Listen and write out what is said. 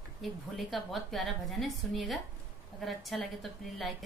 एक भोले का बहुत प्यारा भजन है, सुनिएगा। अगर अच्छा लगे तो प्लीज लाइक।